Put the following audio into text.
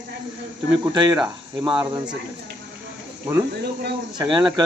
तुम्ही कुठेही राहा, हे महाराजांचं घर आहे. म्हणून सगळ्यांना.